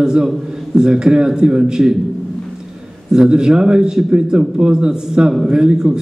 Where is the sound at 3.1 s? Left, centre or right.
Centre.